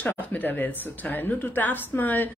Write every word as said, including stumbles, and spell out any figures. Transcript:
Mit der Welt zu teilen. Nur du darfst mal